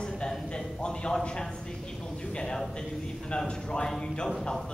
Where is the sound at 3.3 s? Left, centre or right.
Centre.